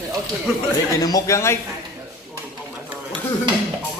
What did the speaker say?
នេះគេនឹងមុខយ៉ាងអី?